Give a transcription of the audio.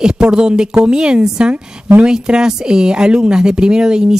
Es por donde comienzan nuestras alumnas de primero de